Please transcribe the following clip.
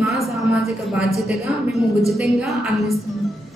మా సామాజిక బాధ్యతగా మేము ఉచితంగా అందిస్తున్నాం.